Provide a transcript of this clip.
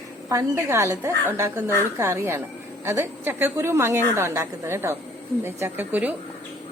പണ്ട് കാലത്ത് ഉണ്ടാക്കുന്ന ഒരു കറിയാണ് അത്. ചക്കക്കുരു മാങ്ങയും കൂടെ ഉണ്ടാക്കുന്നത് കേട്ടോ. ചക്കക്കുരു.